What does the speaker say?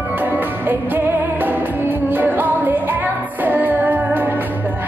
Again, you only answer.